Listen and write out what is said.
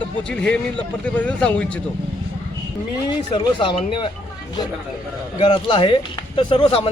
पोचील हे मी प्रत्येक सांगू इच्छितो. मी सर्वसामान्य घरातला आहे, तर सर्वसामान्य.